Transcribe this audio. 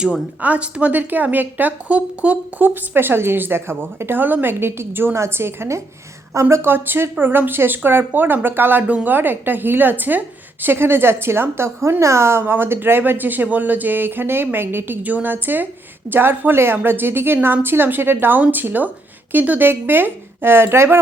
Zone. আজ তোমাদেরকে আমি একটা খুব খুব খুব স্পেশাল জিনিস দেখাবো। এটা হলো ম্যাগনেটিক জোন আছে এখানে। আমরা কচ্ছের প্রোগ্রাম শেষ করার পর আমরা কালাডুঙ্গার একটা হিল আছে সেখানে যাচ্ছিলাম। তখন আমাদের ড্রাইভার যে সে বলল যে এখানে ম্যাগনেটিক জোন আছে, যার ফলে আমরা যেদিকে নামছিলাম সেটা ডাউন ছিল, কিন্তু দেখবে ড্রাইভার।